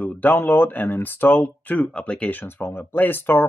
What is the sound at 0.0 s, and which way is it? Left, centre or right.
Speech, left.